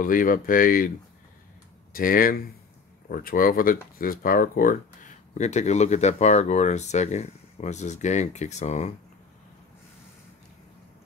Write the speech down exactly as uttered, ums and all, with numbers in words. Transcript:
Believe I paid ten or twelve for the, this power cord. We're gonna take a look at that power cord in a second once this game kicks on.